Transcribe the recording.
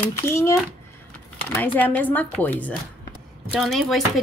Branquinha, mas é a mesma coisa. Então, eu nem vou